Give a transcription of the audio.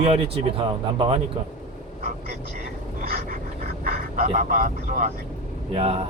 위아래 집이 다 난방하니까. 그렇겠지. 나 예. 난방 안 틀어 아직. 야.